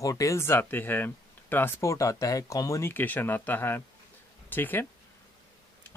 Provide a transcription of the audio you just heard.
Hotels आते हैं, transport आता है, कम्युनिकेशन आता है, ठीक है।